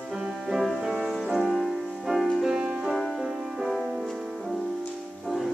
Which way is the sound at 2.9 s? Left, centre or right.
Centre.